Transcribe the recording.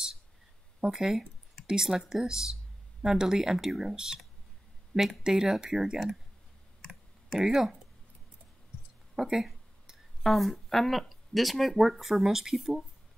Okay, deselect this. Now delete empty rows. Make data appear again. There you go. Okay. I'm not. This might work for most people.